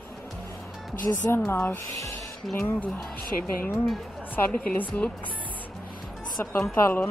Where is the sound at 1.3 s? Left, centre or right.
Left.